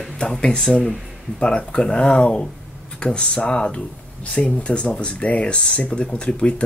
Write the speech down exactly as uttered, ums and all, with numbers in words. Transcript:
Tava pensando em parar com o canal, cansado, sem muitas novas ideias, sem poder contribuir.